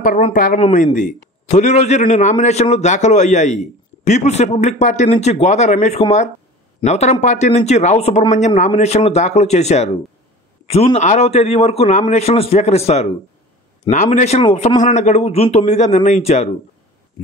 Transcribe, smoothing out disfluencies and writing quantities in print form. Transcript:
పర్వం ప్రారంభమైంది. తొలి రోజు 2 నామినేషన్లు దాఖలు అయ్యాయి. People's republic party నుంచి గోదా రమేష్ కుమార్, నవతరం పార్టీ నుంచి రావు సుబ్రహ్మణ్యం నామినేషన్లు దాఖలు చేశారు. జూన్ 6వ తేదీ వరకు నామినేషన్లు స్వీకరిస్తారు. నామినేషన్ల ఉపసంహరణ గడువు జూన్ 9గా నిర్ణయించారు.